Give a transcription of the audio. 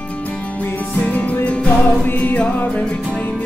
We sing with all we are and we claim.